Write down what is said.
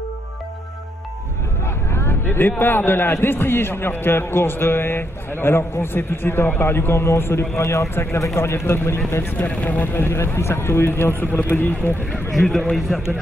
Départ de la Destrier Junior Cup, course de haies. Alors qu'on sait tout de suite en part du camp sur les premiers obstacles avec Orienton Molinets qui a pris l'avantage, Directrice Arcturus vient en seconde position, juste devant Iserton.